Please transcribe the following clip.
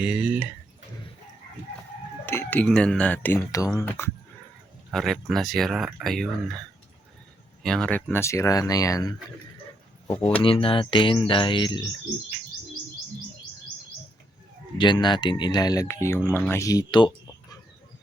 Titignan natin tong rep na sira. Ayun. Yung rep na sira na yan, kukunin natin dahil dyan natin ilalagay yung mga hito.